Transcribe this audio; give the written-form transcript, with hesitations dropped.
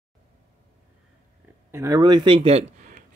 And I really think that